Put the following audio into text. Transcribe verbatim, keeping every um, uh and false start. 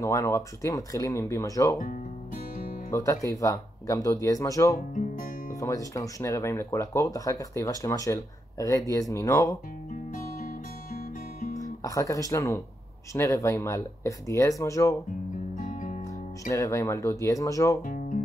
נורא נורא פשוטים, מתחילים עם B מז'ור, באותה תיבה גם דו דיאז מז'ור, זאת אומרת יש לנו שני רבעים לכל אקורד, אחר כך תיבה שלמה של רה דיאז מינור, אחר כך יש לנו שני רבעים על F דיאז מז'ור, שני רבעים על דו דיאז מז'ור.